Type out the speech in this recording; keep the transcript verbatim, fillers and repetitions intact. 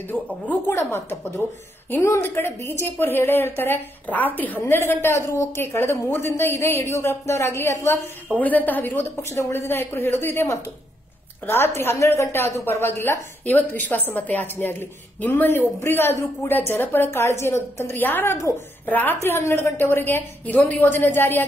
ಅವರು ಕೂಡ ಮಾತು ತಪ್ಪಿದ್ರು. ಇನ್ನೊಂದು ಕಡೆ ಬಿಜೆಪಿ ಅವರು ಹೇಳೇ ಹೇಳ್ತಾರೆ, ರಾತ್ರಿ ಹನ್ನೆರಡು ಗಂಟೆ ಆದ್ರೂ ಓಕೆ, ಕಳೆದ ಮೂರು ದಿನದ ಇದೇ ಯಡಿಯೂರಪ್ಪನವರಾಗ್ಲಿ ಅಥವಾ ಉಳಿದಂತಹ ವಿರೋಧ ಪಕ್ಷದ ಉಳಿದ ನಾಯಕರು ಹೇಳೋದು ಇದೇ ಮಾತು, ರಾತ್ರಿ ಹನ್ನೆರಡು ಗಂಟೆ ಆದ್ರೂ ಪರವಾಗಿಲ್ಲ, ಇವತ್ತು ವಿಶ್ವಾಸಮತ ಯಾಚನೆ ಆಗ್ಲಿ. ನಿಮ್ಮಲ್ಲಿ ಒಬ್ರಿಗಾದ್ರೂ ಕೂಡ ಜನಪರ ಕಾಳಜಿ ಅನ್ನೋದಂದ್ರೆ ಯಾರಾದ್ರೂ ರಾತ್ರಿ ಹನ್ನೆರಡು ಗಂಟೆವರೆಗೆ ಇದೊಂದು ಯೋಜನೆ ಜಾರಿ.